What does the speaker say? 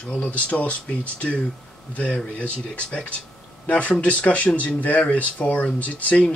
Although the store speeds do vary, as you'd expect. Now, from discussions in various forums, it seems